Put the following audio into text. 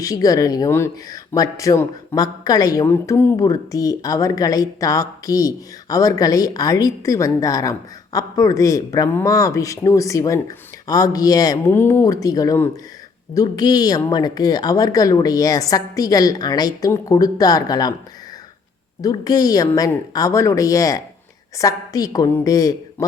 ரிஷிகளையும் மற்றும் மக்களையும் துன்புறுத்தி அவர்களை தாக்கி அவர்களை அழித்து வந்தாராம். அப்பொழுது பிரம்மா, விஷ்ணு, சிவன் ஆகிய மும்மூர்த்திகளும் துர்க்கை அம்மனுக்கு அவர்களுடைய சக்திகள் அனைத்தும் கொடுத்தார்களாம். துர்க்கை அம்மன் அவளுடைய சக்தி கொண்டு.